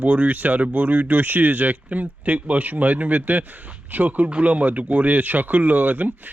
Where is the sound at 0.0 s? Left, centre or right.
Right.